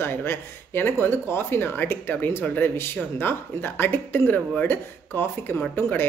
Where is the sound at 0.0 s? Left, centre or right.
Left.